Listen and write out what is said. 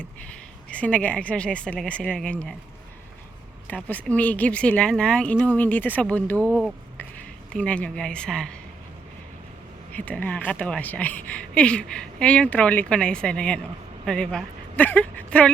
Kasi nag-exercise talaga sila ganyan. Tapos umiigib sila ng inumin dito sa bundok. Tingnan nyo guys ha. Ito, nakakatawa siya. Yan yung trolley ko na isa na yan oh. O, diba? Trolley.